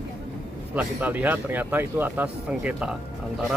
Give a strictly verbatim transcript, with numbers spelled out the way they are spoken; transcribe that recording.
Setelah kita lihat ternyata itu atas sengketa antara